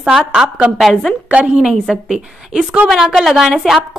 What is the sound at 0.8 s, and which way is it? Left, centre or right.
Speech, centre.